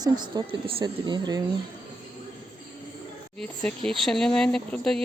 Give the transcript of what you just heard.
152 гривні. Дивіться, який ще лілейник продає.